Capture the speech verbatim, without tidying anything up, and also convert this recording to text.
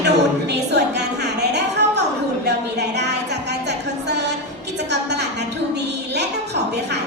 นุนในส่วนการหารายได้เข้ากองทุนเรามีรายได้จากการจัดคอนเสิร์ต กิจกรรมตลาดนัด To Be และนำของไปขาย